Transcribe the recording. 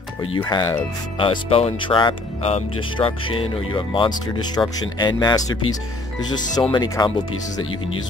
or you have spell and trap destruction, or you have monster destruction and Masterpiece. There's just so many combo pieces that you can use.